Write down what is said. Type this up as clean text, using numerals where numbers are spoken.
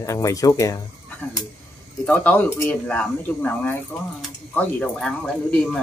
Ăn mì suốt kìa. Thì tối tối rồi khuya mình làm, nói chung nào ngay có gì đâu ăn, phải nửa đêm.